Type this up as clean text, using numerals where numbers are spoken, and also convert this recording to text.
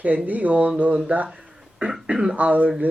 Kendi yoğunluğunda ağırlığı.